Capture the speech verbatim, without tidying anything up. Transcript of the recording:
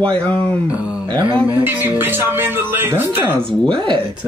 White um, um Air Max. Max, yeah. Bitch, I'm in the latest. Them joints wet.